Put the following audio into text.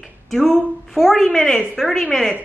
Do 40 minutes, 30 minutes.